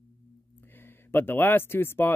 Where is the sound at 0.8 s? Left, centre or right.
Left.